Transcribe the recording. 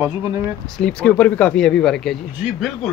बाजू बने हुए हैं। स्लीव्स के ऊपर भी काफ़ी हैवी वर्क है जी। जी बिल्कुल।